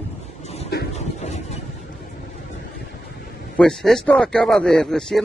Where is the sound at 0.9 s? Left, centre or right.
Left.